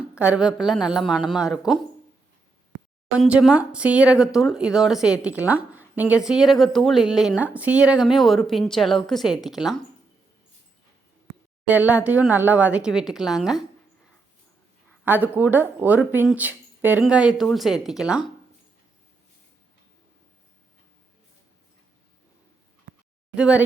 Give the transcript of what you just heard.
கருவேப்பிலை நல்லா மணமாக இருக்கும். கொஞ்சமாக சீரகத்தூள் இதோடு சேர்த்திக்கலாம். நீங்கள் சீரகத்தூள் இல்லைன்னா சீரகமே ஒரு பிஞ்ச் அளவுக்கு சேர்த்திக்கலாம். இது எல்லாத்தையும் நல்லா வதக்கி விட்டுக்கலாங்க. அது கூட ஒரு பிஞ்ச் பெருங்காயத்தூள் சேர்த்திக்கலாம். இதுவரை.